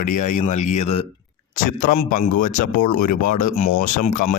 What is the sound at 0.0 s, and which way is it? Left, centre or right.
Speech, left.